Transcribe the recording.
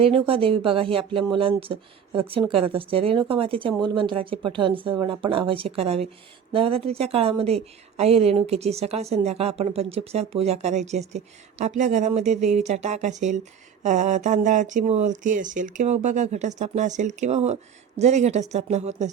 रेणुका देवी बघा ही आपल्या मुलांचं रक्षण करत असते. रेणुका मातेच्या मूलमंत्राचे पठण श्रवण आपण अवश्य करावे. नवरात्रीच्या काळामध्ये आई रेणुकेची सकाळ संध्याकाळ आपण पंचोपचार पूजा करायची असते. आपल्या घरामध्ये देवीचा टाक असेल, तांदळाची मूर्ती असेल किंवा बघा घटस्थापना असेल किंवा जरी घटस्थापना होत नसेल.